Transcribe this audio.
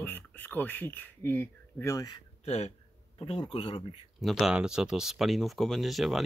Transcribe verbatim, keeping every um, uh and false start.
Skosić i wziąć te podwórko zrobić. No tak, ale co to spalinówką będziecie walić?